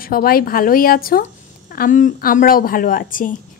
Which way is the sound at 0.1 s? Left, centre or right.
Left.